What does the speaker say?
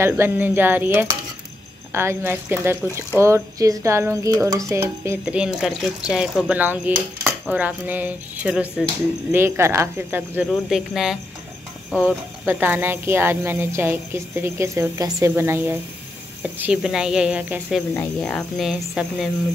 बनने जा रही है। आज मैं इसके अंदर कुछ और चीज़ डालूंगी और इसे बेहतरीन करके चाय को बनाऊंगी। और आपने शुरू से लेकर आखिर तक ज़रूर देखना है और बताना है कि आज मैंने चाय किस तरीके से और कैसे बनाई है, अच्छी बनाई है या कैसे बनाई है। आपने सबने।